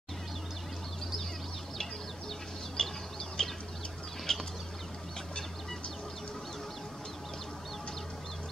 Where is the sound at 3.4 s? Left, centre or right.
Centre.